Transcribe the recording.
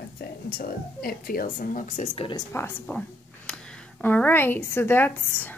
With it until it feels and looks as good as possible. All right, so that's